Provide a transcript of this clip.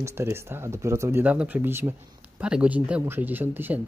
400, a dopiero co niedawno przebiliśmy parę godzin temu 60 tysięcy.